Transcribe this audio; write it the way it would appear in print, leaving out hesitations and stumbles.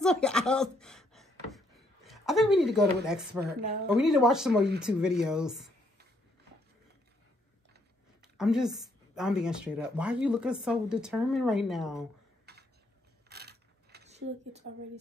I think we need to go to an expert. No. Or we need to watch some more YouTube videos. I'm being straight up. Why are you looking so determined right now? Look, it's already